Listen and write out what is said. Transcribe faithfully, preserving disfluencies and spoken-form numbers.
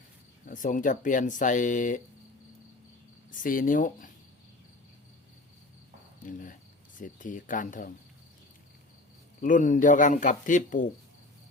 ส่งจะเปลี่ยนใส่ สี่นิ้ว นี่เลยเศรษฐีการทอง รุ่นเดียวกันกับที่ปลูก